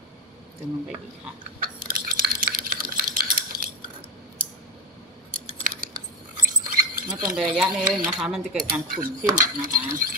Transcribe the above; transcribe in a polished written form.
เติมลงไปอีกค่ะ เมื่อเติมไประยะหนึ่งนะคะ มันจะเกิดการขุ่นขึ้นนะคะ